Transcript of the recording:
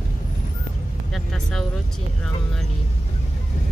Дар тасаввуроти Рамоналӣ.